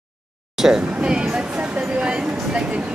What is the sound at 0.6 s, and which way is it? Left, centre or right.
Speech, centre.